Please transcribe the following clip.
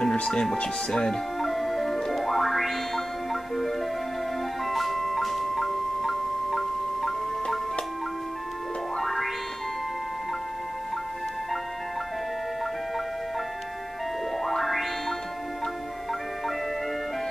Understand what you said.